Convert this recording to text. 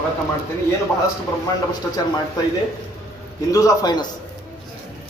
ಸ್ವಾಗತ ಮಾಡ್ತೇನೆ. ಏನು ಬಹಳಷ್ಟು ಬ್ರಹ್ಮಾಂಡ ಭ್ರಷ್ಟಾಚಾರ ಮಾಡ್ತಾ ಇದೆ ಹಿಂದೂಜಾ ಫೈನಾನ್ಸ್.